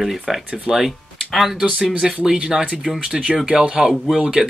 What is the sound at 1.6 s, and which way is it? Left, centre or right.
Speech, right.